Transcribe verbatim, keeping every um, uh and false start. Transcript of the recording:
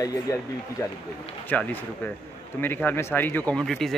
ये अरबी की चालीस रुपये। चालीस रुपये। तो मेरे ख्याल में सारी जो कमोडिटीज़।